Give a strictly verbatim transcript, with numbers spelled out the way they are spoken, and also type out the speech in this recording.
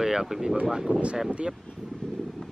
Mời quý vị và các bạn cùng xem tiếp.